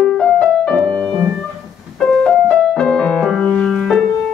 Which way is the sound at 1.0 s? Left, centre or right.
Right.